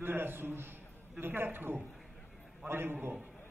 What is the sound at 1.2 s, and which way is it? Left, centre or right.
A man's voice, right.